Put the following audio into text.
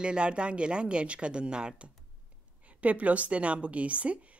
Ailelerden gelen genç kadınlardı. Peplos denen bu giysi,